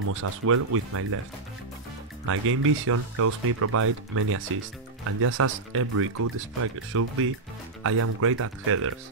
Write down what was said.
Almost as well with my left. My game vision helps me provide many assists, and just as every good striker should be, I am great at headers.